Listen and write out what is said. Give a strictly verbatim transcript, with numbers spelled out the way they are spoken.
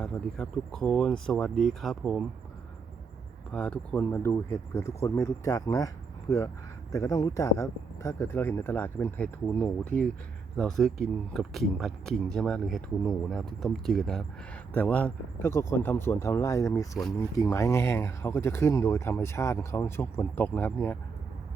สวัสดีครับทุกคน สวัสดีครับผม พาทุกคนมาดูเห็ดเผื่อทุกคนไม่รู้จักนะเผื่อแต่ก็ต้องรู้จักครับ ถ้าเกิดที่เราเห็นในตลาดก็เป็นเห็ดหูหนูที่เราซื้อกินกับขิงผัดขิงใช่ไหมหรือเห็ดหูหนูนะครับที่ต้มจืดนะครับ แต่ว่าถ้าเกิดคนทำสวนทำไร่จะมีสวนมีกิ่งไม้แห้งเขาก็จะขึ้นโดยธรรมชาติของเขาในช่วงฝนตกนะครับเนี่ย